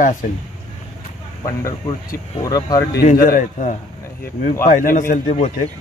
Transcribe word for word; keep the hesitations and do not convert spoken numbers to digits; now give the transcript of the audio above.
काय असेल? पंढरपूरची पोरं फार डेंजर आहेत. हां, हे मी पाहिलं नसेल ते बहुतेक.